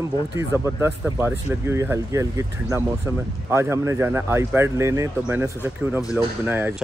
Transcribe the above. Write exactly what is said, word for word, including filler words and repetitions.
बहुत ही ज़बरदस्त है, बारिश लगी हुई है, हल्की हल्की ठंडा मौसम है। आज हमने जाना है आईपैड लेने, तो मैंने सोचा क्यों ना व्लॉग बनाया।